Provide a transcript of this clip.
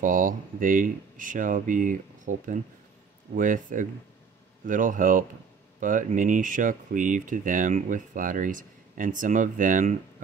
Fall, they shall be holpen with a little help, but many shall cleave to them with flatteries, and some of them